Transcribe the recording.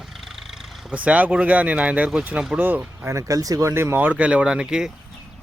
ఒక సేవకుడిగా నేను ఆయన దగ్గరకు వచ్చినప్పుడు ఆయన కలిసి కొండి మామిడికాయలు ఇవ్వడానికి.